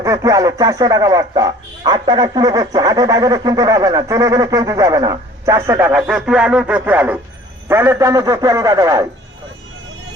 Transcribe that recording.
জ্যোতি আলু 400 টাকা বস্তা, 8 টাকা কিলো করছে। হাটে বাজারে কিনতে পারবে না, চলে গেলে কেউ দিয়ে যাবে না। 400 টাকা জ্যোতি আলু, জ্যোতি আলু, জলের দামে জ্যোতি আলু দাদা ভাই।